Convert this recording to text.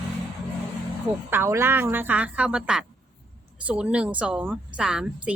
6เต๋าล่างนะคะ เข้ามาตัด 0 1 2 3 4